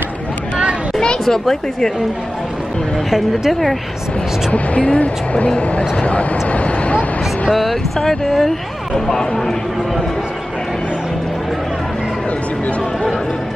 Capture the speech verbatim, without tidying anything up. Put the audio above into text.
So what Blakely's getting. Heading to dinner. Space two twenty restaurant. So excited.